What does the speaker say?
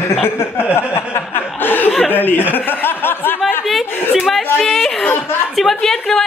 Удали. Тимофей, Тимофей, Тимофей, открывай.